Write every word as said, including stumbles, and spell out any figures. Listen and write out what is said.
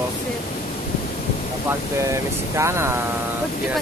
Sì. La parte messicana piena.